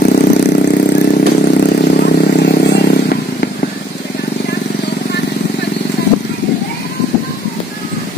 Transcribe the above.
(no speech)